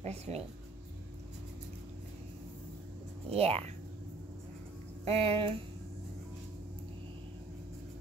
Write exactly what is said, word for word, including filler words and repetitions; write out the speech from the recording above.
With me. Yeah. And.